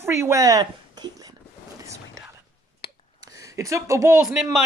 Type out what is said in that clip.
Everywhere. Caitlin, this way, darling. It's up the walls and in my